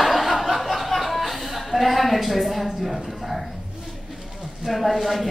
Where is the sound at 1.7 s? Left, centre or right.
Centre.